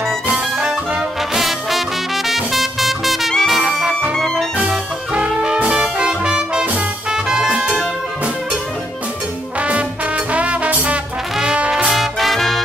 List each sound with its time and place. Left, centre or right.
0.3 s brass instrument: right
1.3 s music: centre
4.6 s brass instrument: right
7.1 s music: centre
9.6 s music: right
11.3 s brass instrument: right
11.7 s music: centre